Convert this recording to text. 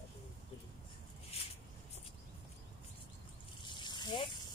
เฮ็ด